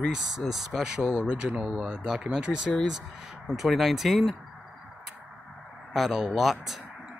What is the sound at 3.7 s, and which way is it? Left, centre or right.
Speech, centre.